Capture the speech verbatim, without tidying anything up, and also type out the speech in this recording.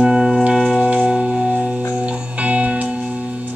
(no speech)